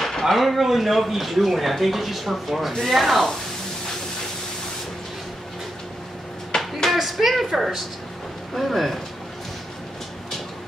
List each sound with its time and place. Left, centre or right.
0.0 s speech: centre
6.6 s a sound: centre
8.5 s speech: centre